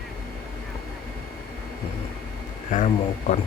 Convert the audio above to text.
หาหม่องก่อน